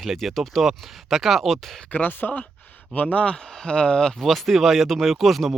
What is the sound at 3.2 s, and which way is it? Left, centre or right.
Speech, left.